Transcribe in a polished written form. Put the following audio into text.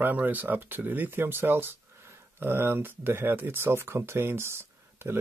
Primaries up to the lithium cells, and the head itself contains the